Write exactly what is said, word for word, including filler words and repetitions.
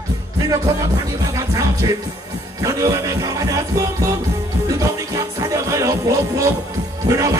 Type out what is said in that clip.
Me no come up on the bag of talking. None of me go and that's boom boom. Big up the gangsta them I love boom boom. We no.